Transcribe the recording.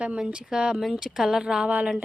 మంచిగా మంచి కలర్ రావాలంటే.